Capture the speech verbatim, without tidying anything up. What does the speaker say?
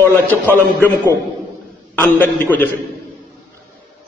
Loola ci xolam gëm ko, ànd ak di ko jëfe.